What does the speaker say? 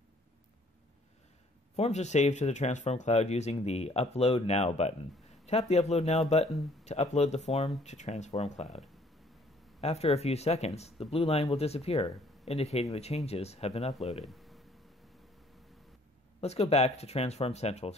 Forms are saved to the Transform Cloud using the Upload Now button. Tap the Upload Now button to upload the form to Transform Cloud. After a few seconds, the blue line will disappear, indicating the changes have been uploaded. Let's go back to Transform Central.